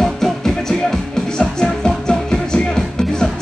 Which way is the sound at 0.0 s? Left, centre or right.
Centre.